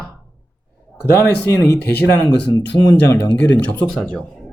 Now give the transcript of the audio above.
그 다음에 쓰이는 이 that이라는 것은 두 문장을 연결하는 접속사죠.